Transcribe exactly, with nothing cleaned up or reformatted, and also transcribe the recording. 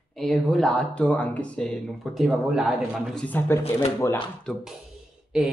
È volato, anche se non poteva volare, ma non si sa perché, ma è volato. E